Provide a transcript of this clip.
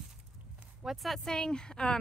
What's that saying?